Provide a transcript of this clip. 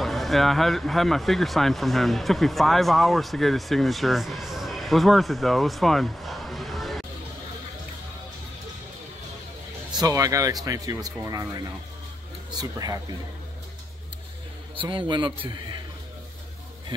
Yeah, I had my figure signed from him. It took me 5 hours to get his signature. It was worth it though. It was fun. So I gotta explain to you what's going on right now. Super happy. Someone went up to him.